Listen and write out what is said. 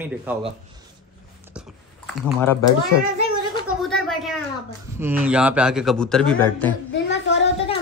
नहीं देखा होगा हमारा बेड शेड। कबूतर बैठे हैं वहाँ पर। यहाँ पे आके कबूतर भी बैठते हैं। दिन में सो रहे होते थे।